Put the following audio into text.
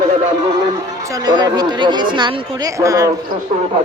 চলো এবার ভিতরে গিয়ে স্নান করে আর।